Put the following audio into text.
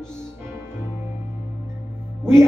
We